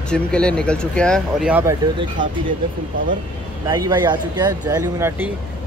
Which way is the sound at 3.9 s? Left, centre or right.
Centre.